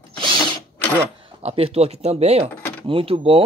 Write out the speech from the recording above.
Ó, apertou aqui também, ó. Muito bom.